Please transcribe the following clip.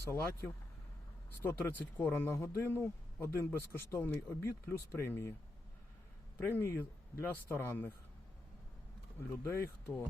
Салатів, 130 корон на годину, один безкоштовний обід плюс премії. Премії для старанних людей, хто.